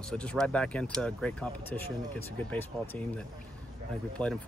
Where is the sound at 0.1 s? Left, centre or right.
Centre.